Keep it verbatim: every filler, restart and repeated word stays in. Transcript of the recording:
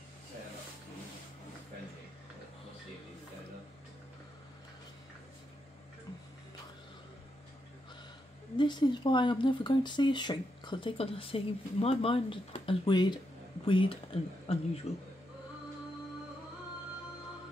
Say hello to you. Friendly, but we'll see if these guys are. This is why I'm never going to see a shrink, 'cause they're gonna see my mind as weird, weird and unusual.